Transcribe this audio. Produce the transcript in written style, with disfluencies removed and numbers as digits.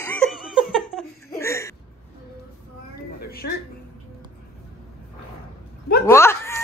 Another shirt. What? What?